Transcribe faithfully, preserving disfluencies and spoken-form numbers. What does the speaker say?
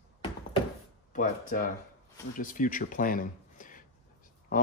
But uh, we're just future planning.